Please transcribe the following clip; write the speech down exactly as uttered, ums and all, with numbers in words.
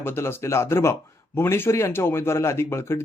बद्दल असलेला आदरभाव भुवनेश्वरी यांच्या उमेदवाराला अधिक बळकटी.